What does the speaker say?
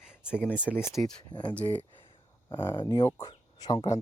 Second এসএলএসটির যে নিয়োগ সংক্রান্ত।